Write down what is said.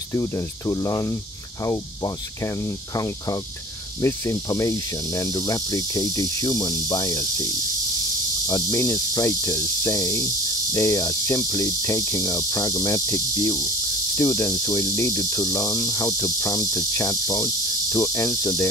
Students to learn how bots can concoct misinformation and replicate human biases. Administrators say they are simply taking a pragmatic view. Students will need to learn how to prompt chatbots to answer their